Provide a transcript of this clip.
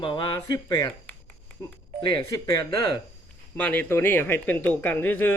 บอกว่า18เลข18เด้อมาในตัวนี้ให้เป็นตัวกันซื่อ